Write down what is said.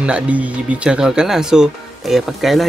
Nak dibicarakan lah. So tak payah pakai lah.